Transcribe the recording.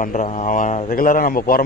பண்ணுறான். அவன் ரெகுலராக நம்ம போகிற.